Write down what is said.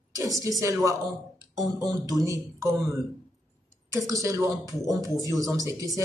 Qu'est-ce que ces lois ont donné comme... Qu'est-ce que ces lois ont pourvu aux hommes? C'est que ces